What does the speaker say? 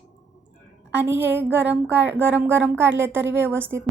आणि हे गरम गरम गरम काढले तरी व्यवस्थित.